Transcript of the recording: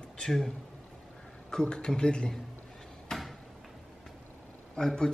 to cook completely. I put